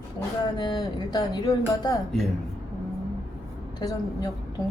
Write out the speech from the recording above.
봉사는 일단 일요일마다 예. 대전역.